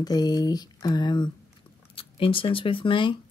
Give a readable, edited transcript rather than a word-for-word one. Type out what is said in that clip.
The incense with me.